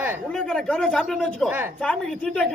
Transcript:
உள்ள இருக்கிற கருவை சாப்பிட்டேன்னு வச்சுக்கோ, சாமிக்கு தீட்டை.